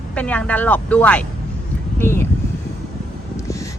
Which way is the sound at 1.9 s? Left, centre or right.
Centre.